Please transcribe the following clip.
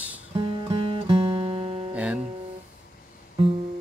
N.